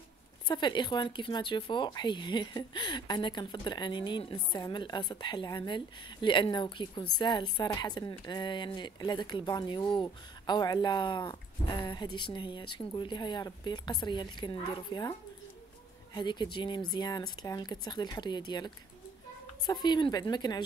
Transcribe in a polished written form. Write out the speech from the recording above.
صافي الاخوان كيف ما تشوفوا أنا كنفضل انني نستعمل سطح العمل لأنه كيكون سهل صراحة، يعني على داك البانيو أو على هذه شنو هي، اش كنقولوا ليها يا ربي، القصريه اللي كنديروا فيها هذه كتجيني مزيانه. سطح العمل كتاخذي الحرية ديالك. صافي من بعد ما.